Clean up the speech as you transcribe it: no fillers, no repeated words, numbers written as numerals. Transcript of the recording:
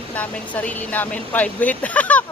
Namin, sarili namin, private.